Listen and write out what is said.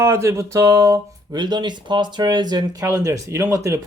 Card부터 wilderness posters and calendars 이런 것들을.